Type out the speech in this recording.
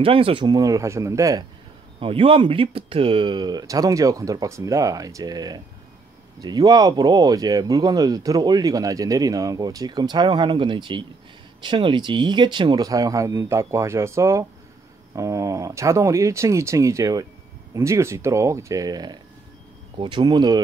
공장에서 주문을 하셨는데 유압 리프트 자동 제어 컨트롤 박스입니다. 이제 유압으로 이제 물건을 들어 올리거나 이제 내리는 거, 지금 사용하는 거는 이제 층을 이제 2계층으로 사용한다고 하셔서 자동으로 1층, 2층 이제 움직일 수 있도록 이제 그 주문을.